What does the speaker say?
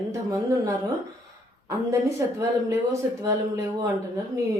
ఎంతమంది ఉన్నారో అందరినీ సచివాలయం లేవో సచివాలయం లేవో అంటున్నారు. నీ.